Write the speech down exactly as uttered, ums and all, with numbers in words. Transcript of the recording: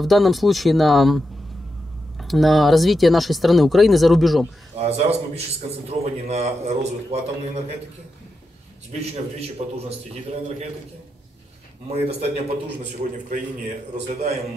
В данном случае на, на развитие нашей страны, Украины, за рубежом. А зараз ми більше сконцентровані на розвитку атомної енергетики, збільшення вдвічі потужності гідроенергетики. Ми достатньо потужно сьогодні в країні розглядаємо.